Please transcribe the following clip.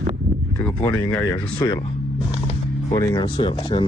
这个玻璃应该也是碎了，玻璃应该是碎了。现在。